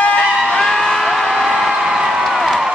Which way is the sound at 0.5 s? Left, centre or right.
Centre.